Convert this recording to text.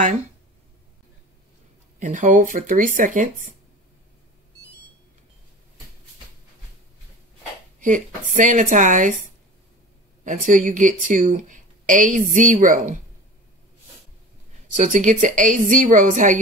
And hold for 3 seconds. Hit sanitize until you get to A0. So to get to A0 is how you